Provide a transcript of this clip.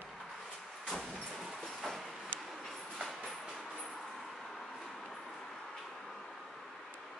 (no speech)